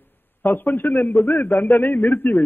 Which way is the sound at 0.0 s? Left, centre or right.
Left.